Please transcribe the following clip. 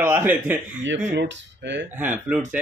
करवा लेते हैं। ये फ्लूट्स है। हाँ, फ्लूट्स है।